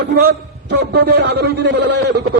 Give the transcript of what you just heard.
প্রতিবাদ যোগ্যদের আগামী দিনে।